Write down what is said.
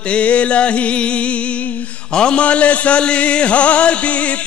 এলাহি। আমালে সালিহার।